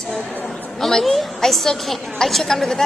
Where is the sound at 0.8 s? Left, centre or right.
Centre.